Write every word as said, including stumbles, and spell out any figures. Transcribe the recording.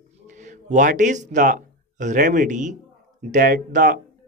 What is the remedy that the